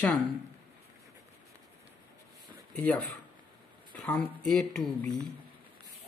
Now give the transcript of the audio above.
F from A to B.